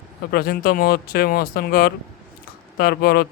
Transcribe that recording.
প্রাচীনতম হচ্ছে মহাস্থানগড়, তারপর।